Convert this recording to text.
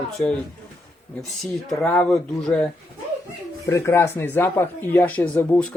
Цей всі травы, дуже прекрасный запах. І я ще забув сказати,